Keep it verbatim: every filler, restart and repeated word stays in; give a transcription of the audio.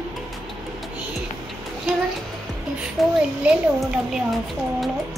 F O L L O W R, follow.